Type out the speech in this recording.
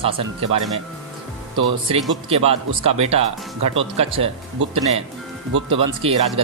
शासन के बारे में। तो श्रीगुप्त के बाद उसका बेटा घटोत्कच गुप्त ने गुप्त वंश की राजगद्दी।